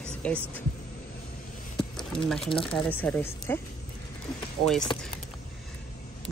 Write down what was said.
Este. Me imagino que ha de ser este o este.